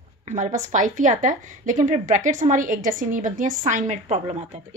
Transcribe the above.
हमारे पास 5 ही आता है, लेकिन फिर ब्रैकेट्स हमारी एक जैसी नहीं बनती हैं, साइन में प्रॉब्लम आता है। तो।